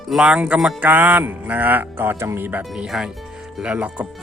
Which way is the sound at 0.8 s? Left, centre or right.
Right.